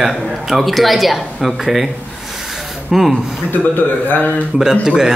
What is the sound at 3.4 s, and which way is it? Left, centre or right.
Speech, left.